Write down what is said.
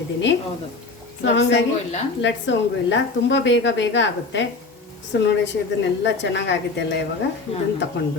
ಇದ್ದೀನಿ. ಸೊ ಹಾಗಾಗಿ ಇಲ್ಲ. ಲಟ್ಸೋಂಗು ಇಲ್ಲ, ತುಂಬ ಬೇಗ ಬೇಗ ಆಗುತ್ತೆ. ಸೊ ನೋಡಿ, ಇದನ್ನೆಲ್ಲ ಚೆನ್ನಾಗಾಗಿದೆ ಅಲ್ಲ, ಇವಾಗ ಇದನ್ನು ತಗೊಂಡ್ಬಿಡಿ.